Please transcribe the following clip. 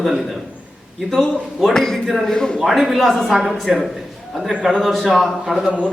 ಇದು ಕೋಡಿ ಬಿದ್ದಿರೋ ನೀರು ವಾಣಿ ವಿಲಾಸ ಸಾಗರಕ್ಕೆ ಸೇರುತ್ತೆ. ಅಂದರೆ ಕಳೆದ ವರ್ಷ, ಕಳೆದ 3.